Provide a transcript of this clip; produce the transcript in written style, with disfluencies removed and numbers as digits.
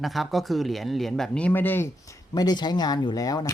นะครับ ก็คือเหรียญแบบนี้ไม่ได้ใช้งานอยู่แล้วนะ